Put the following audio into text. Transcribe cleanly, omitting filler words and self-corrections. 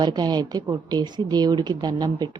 కొబ్బరికాయ అయితే కొట్టేసి దేవుడికి దండం పెట్టు.